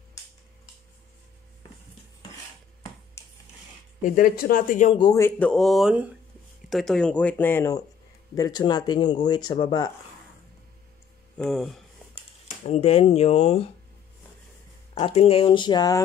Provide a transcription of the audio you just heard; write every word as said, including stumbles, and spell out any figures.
Didiretso natin yung guhit doon. Ito, ito yung guhit na yan, oh. Diretso natin yung guhit sa baba. Mm. And then, yung atin ngayon siya.